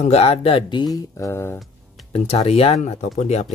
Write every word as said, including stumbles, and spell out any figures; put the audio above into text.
Nggak ada di eh, pencarian ataupun di aplikasi.